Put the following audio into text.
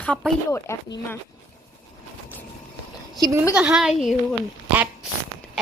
ครับไปโหลดแอปนี้มา คลิปนี้ไม่เกิน5 นาทีทุกคนแอป